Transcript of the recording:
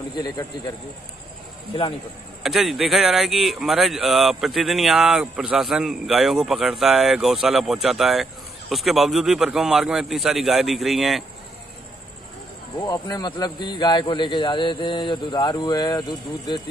उनके लिए इकट्ठी करके खिलानी पड़ती है। अच्छा जी, देखा जा रहा है कि महाराज प्रतिदिन यहाँ प्रशासन गायों को पकड़ता है, गौशाला पहुंचाता है, उसके बावजूद भी परिक्रमा मार्ग में इतनी सारी गाय दिख रही हैं। वो अपने मतलब की गाय को लेके जा रहे थे, जो दुधारू है, दूध देती।